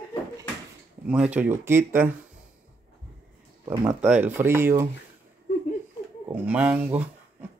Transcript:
Hemos hecho yuquita para matar el frío, con mango.